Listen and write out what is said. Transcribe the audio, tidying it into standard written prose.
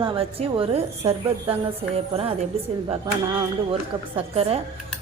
வச்சு ஒரு சர்பத் தாங்க செய்ய போகிறேன். அது எப்படி செய்து பார்க்கலாம். நான் வந்து 1 கப் சர்க்கரை,